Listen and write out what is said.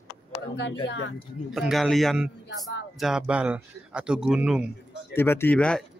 Penggalian. Penggalian jabal atau gunung. Tiba-tiba.